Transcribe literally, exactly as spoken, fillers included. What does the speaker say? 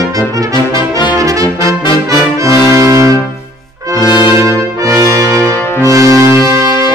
(no speech)